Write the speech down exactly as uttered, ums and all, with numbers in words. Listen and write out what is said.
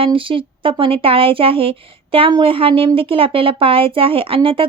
निश्चितपणे टाळायचे आहे. त्यामुळे हा नियम देखील आपल्याला पाळायचा आहे, अन्यथा.